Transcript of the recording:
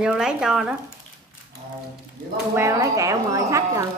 Vô lấy cho đó. Cô Beo lấy kẹo mời khách rồi.